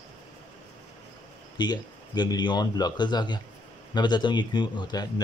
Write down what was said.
ठीक है, ganglion blockers आ गया। मैं बताता हूँ ये क्यों होता है।